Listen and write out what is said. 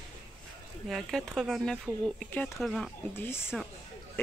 Il est à 89,90 €.